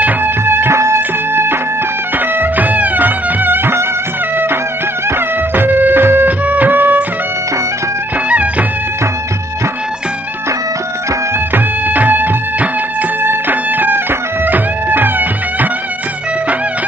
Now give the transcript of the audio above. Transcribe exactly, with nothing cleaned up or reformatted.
(no speech)